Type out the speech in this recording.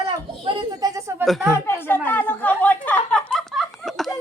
परीचं त्याच्यासोबत लाव, तुझं माझ्यासोबत. तालुका मोठा.